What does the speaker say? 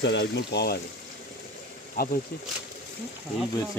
அது அதுக்கு மேலே போகாது. ஆப்போச்சு வெயில் போயிடுச்சு.